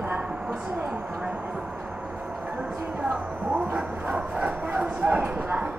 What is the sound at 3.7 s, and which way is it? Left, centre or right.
Bow-wow, right.